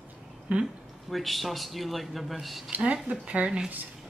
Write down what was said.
Which sauce do you like the best? I like the Pernaise.